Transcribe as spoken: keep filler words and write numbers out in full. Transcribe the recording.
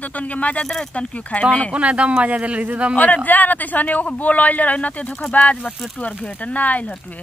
तो तनके मजा दे तन क्यों खाए में? तन कोना एकदम मजा देले रही एकदम। अरे जा न तैसने ओको बोलैले रहे न ते धोखाबाज बटुए टुअर घेट ना आइल हटुए।